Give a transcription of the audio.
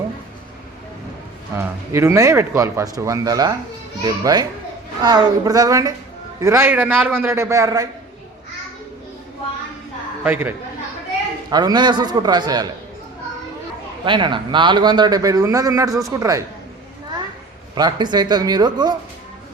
ఈడు ఉన్నాయే పెట్టుకోవాలి ఫస్ట్. 176. ఇప్పుడు చదవండి. ఇది రాయి, ఈడ 476 రాయి, పైకి రాయి. ఆడ ఉన్నదే చూసుకుంటూ రాసేయాలి. పైన 470 ఉన్నది ఉన్నట్టు చూసుకుంటూ రాయి. ప్రాక్టీస్ అవుతుంది మీరు.